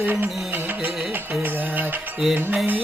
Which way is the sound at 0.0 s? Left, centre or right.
Right.